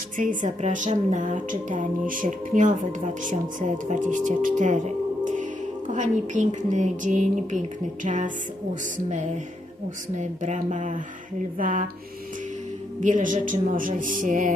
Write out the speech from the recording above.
I zapraszam na czytanie sierpniowe 2024. Kochani, piękny dzień, piękny czas, ósmy brama lwa. Wiele rzeczy może się